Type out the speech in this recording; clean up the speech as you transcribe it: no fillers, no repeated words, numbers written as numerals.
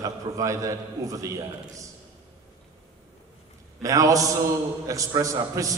Have provided over the years. May I also express our appreciation.